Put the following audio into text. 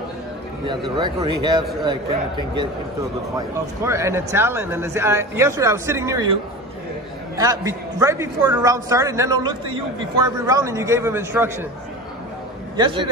Yeah, the record he has can get him to a good fight. Of course, and the talent. And yesterday I was sitting near you. Right before the round started, Neno looked at you before every round and you gave him instructions. Yesterday.